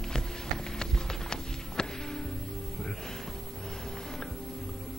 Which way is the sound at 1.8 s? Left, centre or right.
Centre.